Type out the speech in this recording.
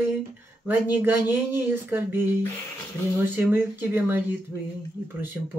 Во дни гонений и скорбей приносим мы к Тебе молитвы и просим.